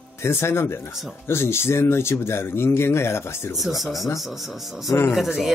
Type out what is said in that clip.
天才なんだよな。そう。要するに自然の一部である人間がやらかしてることだからな。そうそうそうそうそう。そういう見方で言え。